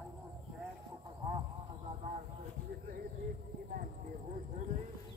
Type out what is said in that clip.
हुसैन को पढ़ा, अज़ादार लिख रहे थे, इमाम बेहोश हो गए।